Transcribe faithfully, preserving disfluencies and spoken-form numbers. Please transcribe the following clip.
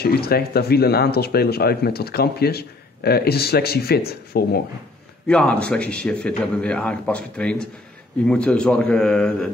Utrecht, daar vielen een aantal spelers uit met wat krampjes. Uh, is de selectie fit voor morgen? Ja, de selectie is zeer fit. We hebben weer aangepast getraind. Je moet zorgen.